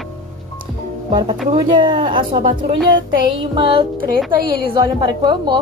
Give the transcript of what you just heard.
Bora, patrulha. A sua patrulha tem uma treta e eles olham para Quamo.